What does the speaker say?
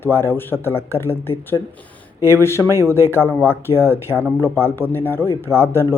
వారి అవసరతల అక్కర్లను తీర్చండి. ఏ విషయమై ఉదయకాలం వాక్య ధ్యానంలో పాల్పొందినారో, ఈ ప్రార్థనలో.